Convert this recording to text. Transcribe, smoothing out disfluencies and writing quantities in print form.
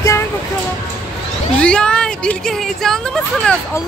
Gel bakalım. Rüya, Bilge heyecanlı mısınız?